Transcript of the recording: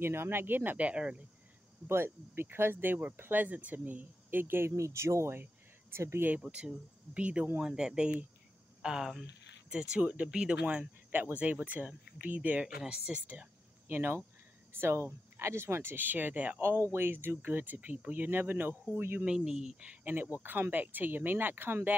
You know, I'm not getting up that early. But because they were pleasant to me, it gave me joy to be able to be the one that they, to be the one that was able to be there and assist them, you know? So I just want to share that. Always do good to people. You never know who you may need, and it will come back to you. It may not come back.